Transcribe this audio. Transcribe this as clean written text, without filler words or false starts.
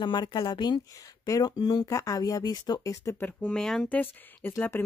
La marca Lavin, pero nunca había visto este perfume antes. Es la primera.